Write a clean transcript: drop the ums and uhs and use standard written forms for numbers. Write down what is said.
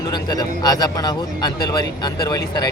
पांडुरंग कदम. आज आपण आहोत आंतरवाली सराटी.